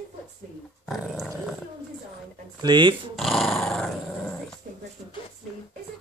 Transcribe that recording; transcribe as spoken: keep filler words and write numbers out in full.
Leaf.